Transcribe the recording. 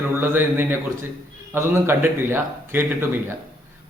ഉള്ളത് എന്നതിനെക്കുറിച്ച് അതൊന്നും കണ്ടിട്ടില്ല, കേട്ടിട്ടുമില്ല.